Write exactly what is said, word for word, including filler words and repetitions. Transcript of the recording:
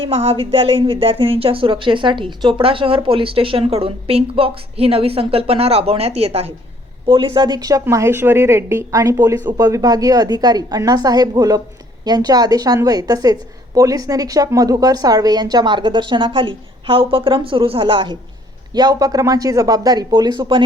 महाविद्यालयीन विद्यार्थिनींच्या सुरक्षेसाठी चोपडा शहर पोलीस स्टेशनकडून पिंक बॉक्स ही नवी संकल्पना राबवण्यात येत आहे. पोलीस अधीक्षक माहेश्वरी रेड्डी आणि पोलीस उपविभागीय अधिकारी अण्णासाहेब घोलप यांच्या आदेशान्वये तसेच पोलीस निरीक्षक मधुकर साळवे यांच्या मार्गदर्शनाखाली हा उपक्रम सुरू झाला आहे. या उपक्रमाची जबाबदारी पोलीस उपनिरीक्षक.